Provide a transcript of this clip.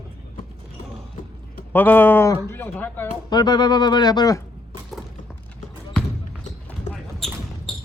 빨리 빨리 빨리 영준이 형 저 할까요? 빨리 빨리 빨리 빨리 빨리 빨리.